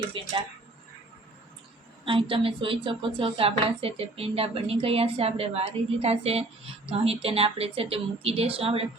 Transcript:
પેંડા. અહીં તમે જોઈ શકો છો કે આપણા છે તે પેંડા બની ગયા છે, આપણે વારી લીધા છે. તો અહીં તેને આપણે છે તે મૂકી દઈશું આપણે.